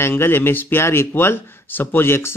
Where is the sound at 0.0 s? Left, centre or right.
Left.